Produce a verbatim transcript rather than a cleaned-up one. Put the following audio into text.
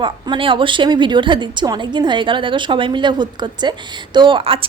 মানে অবশ্যই আমি ভিডিওটা দিচ্ছি, অনেক দিন হয়ে গেল। দেখো সবাই মিলে ভূত করছে। তো আজ।